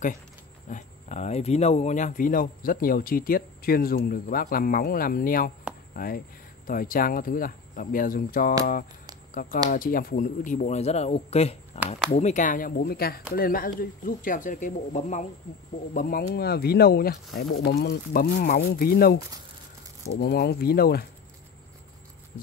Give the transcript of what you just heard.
Đấy, ví nâu nhá, ví nâu rất nhiều chi tiết, chuyên dùng được các bác làm móng, làm neo. Đấy, thời trang các thứ ra, đặc biệt là dùng cho các chị em phụ nữ thì bộ này rất là ok. Đấy, 40k nhá, 40k. Cứ lên mã giúp cho em sẽ là cái bộ bấm móng ví nâu nhá. Đấy, bộ bấm móng ví nâu, bộ bấm móng ví nâu này.